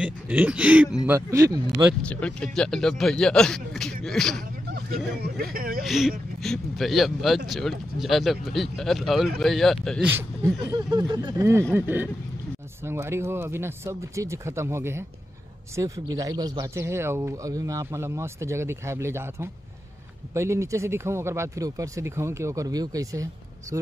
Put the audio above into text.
मत छोड़ के जाना भैया, भैया मत छोड़ के जाना भैया, राहुल भैया। संगवारी हो, अभी ना सब चीज खत्म हो गए है, सिर्फ विदाई बस बाचे है। और अभी मैं आप मन ला मस्त जगह दिखाए ले जात हूँ। पहले नीचे से दिखाऊँ, ओकर बाद फिर ऊपर से दिखाऊँ कि ओकर व्यू कैसे है।